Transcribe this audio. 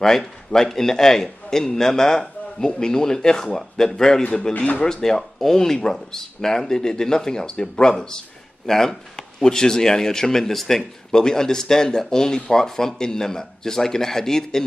Right? Like in the ayah, innama mu'minun al-ikhwa, that verily the believers, they are only brothers. Now, they're nothing else, they're brothers. Now, which is a tremendous thing. But we understand that only part from innama. Just like in the hadith,